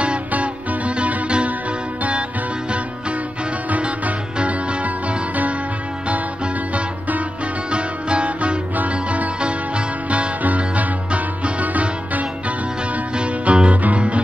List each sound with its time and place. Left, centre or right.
0.3 s music: right
4.4 s music: right
13.1 s music: right